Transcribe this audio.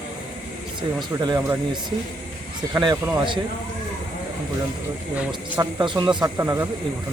সেই হসপিটালে আমরা নিয়ে এসেছি, সেখানে এখনও আছে। এখন পর্যন্ত এই অবস্থা। 7টা, সন্ধ্যা 7টা নাগাদ এই ঘটনা।